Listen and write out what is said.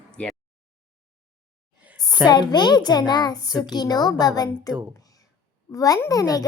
ಸರ್ವೇ ಜನ ಸುಖಿನೋ ಭವಂತು. ವಂದನೆಗಳು.